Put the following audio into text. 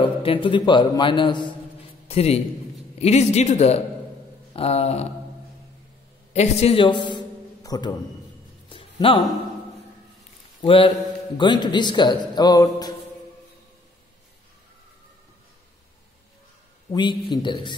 Of 10 to the power minus 3. It is due to the exchange of photon. Now we are going to discuss about weak interaction.